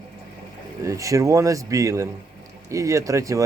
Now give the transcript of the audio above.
Червоне з білим. І є третій.